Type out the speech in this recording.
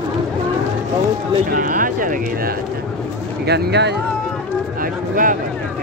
बहुत कहाँ चल गया? गंगा अगुआ।